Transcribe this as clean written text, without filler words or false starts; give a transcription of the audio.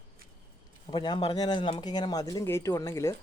അപ്പോൾ ഞാൻ പറഞ്ഞാൽ നമുക്കിങ്ങനെ മതിലും ഗേറ്റും ഉണ്ടെങ്കിൽ.